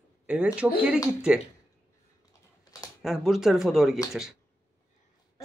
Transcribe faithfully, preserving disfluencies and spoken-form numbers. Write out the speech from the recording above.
Evet, çok geri gitti. Heh, bu tarafa doğru getir.